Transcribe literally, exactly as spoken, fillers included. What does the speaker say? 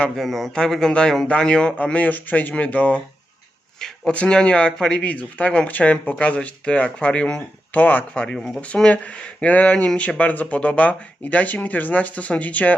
Naprawdę, no, tak wyglądają danio, a my już przejdźmy do oceniania akwariwidzów. Tak wam chciałem pokazać te akwarium, to akwarium, bo w sumie generalnie mi się bardzo podoba i dajcie mi też znać, co sądzicie.